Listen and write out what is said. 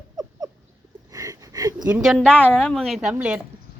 กินจนได้แล้วนะมึงไอ้สำเร็จ